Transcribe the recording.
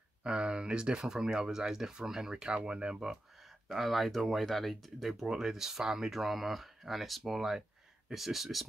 And it's different from the others. It's different from Henry Cavill and them, but I like the way that they brought like this family drama, and it's more like it's.